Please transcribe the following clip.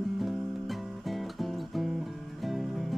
(no speech)